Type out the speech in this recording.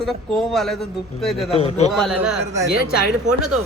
कोंब आलाय, तो दुखतोय त्याचा, म्हणून कोंब आला ना. लवकर जायचं. घे चावीने फोड ना तो.